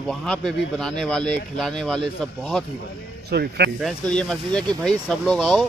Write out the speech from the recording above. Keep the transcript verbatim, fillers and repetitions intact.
वहाँ पे भी बनाने वाले, खिलाने वाले सब बहुत ही बढ़िया। सॉरी। फ्रेंड्स के लिए मैसेज है कि भाई सब लोग आओ।